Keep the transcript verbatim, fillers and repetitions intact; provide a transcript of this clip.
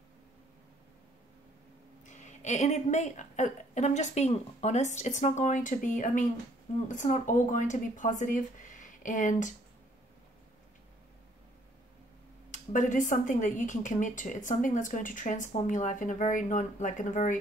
And it may, and I'm just being honest, it's not going to be, I mean, it's not all going to be positive, and, but it is something that you can commit to. It's something that's going to transform your life in a very non, like in a very